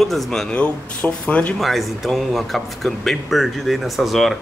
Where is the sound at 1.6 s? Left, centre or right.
Centre.